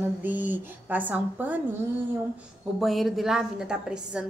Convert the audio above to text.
De passar um paninho. O banheiro de Lavínia tá precisando.